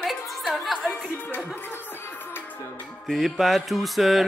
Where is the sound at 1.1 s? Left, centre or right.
Left.